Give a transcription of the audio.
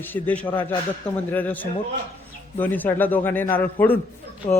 सिद्धेश्वराच्या दत्त मंदिराच्या समोर दोन्ही साईडला दोघांनी नारळ फोडून.